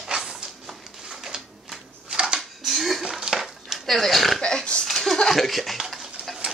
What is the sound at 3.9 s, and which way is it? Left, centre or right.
Speech, centre.